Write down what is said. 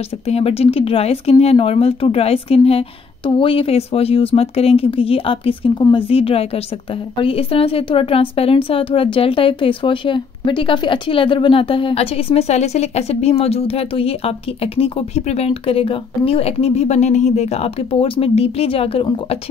कर सकते हैं। बट जिनकी ड्राई स्किन है, normal to dry skin है, तो वो ये face wash use मत करें क्योंकि ये आपकी स्किन को मज़ीद ड्राई कर सकता है। और ये इस तरह से थोड़ा ट्रांसपेरेंट सा, थोड़ा gel type face wash है, बट ये काफ़ी अच्छी लेदर बनाता है। अच्छा, इसमें सैलिसिलिक एसिड भी मौजूद है, तो ये आपकी एक्नी को भी प्रिवेंट करेगा और न्यू एक्नी भी बनने नहीं देगा। आपके पोर्स में डीपली जाकर उनको अच्छे